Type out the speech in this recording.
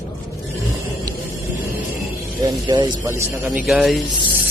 Ayan guys, palis na kami guys.